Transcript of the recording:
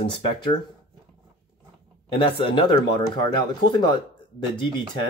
Inspector. And that's another modern car. Now, the cool thing about the DB10